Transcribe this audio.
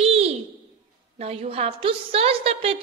T. Now you have to search the picture.